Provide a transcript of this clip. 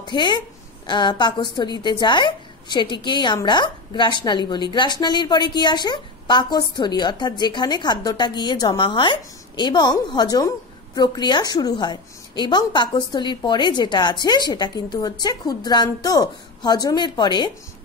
পথে পাকস্থলীতে যায়, সেটিকেই আমরা গ্রাসনালী বলি। গ্রাসনালীর পরে কি আসে? পাকস্থলী, অর্থাৎ যেখানে খাদ্যটা গিয়ে জমা হয় এবং হজম প্রক্রিয়া শুরু হয়। এবং পাকস্থলীর পরে যেটা আছে সেটা কিন্তু হচ্ছে ক্ষুদ্রান্ত। হজমের পরে।